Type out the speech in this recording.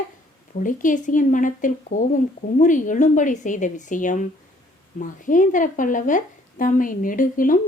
புலிகேசியின் மனத்தில் கோபம் குமுறி எழும்படி செய்த விஷயம், மகேந்திர பல்லவர் தம்மை நெடுகிலும்